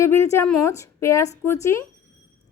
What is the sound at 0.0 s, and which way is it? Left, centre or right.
A woman's voice, centre.